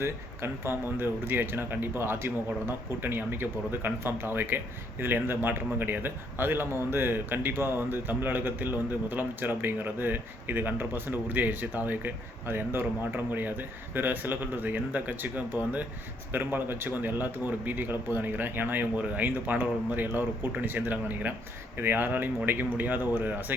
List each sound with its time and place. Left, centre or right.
0.0 s speech: right